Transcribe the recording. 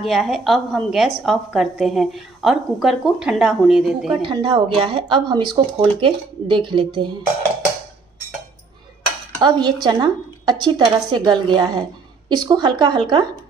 गया है। अब हम गैस ऑफ करते हैं और कुकर को ठंडा होने देते हैं। कुकर ठंडा हो गया है। अब हम इसको खोल के देख लेते हैं। अब ये चना अच्छी तरह से गल गया है। इसको हल्का हल्का।